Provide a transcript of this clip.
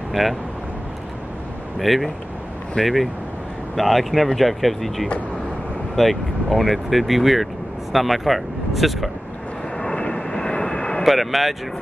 Yeah. Maybe. Maybe. No, I can never drive Kev's DG. Like, own it. It'd be weird. It's not my car. It's his car. But imagine if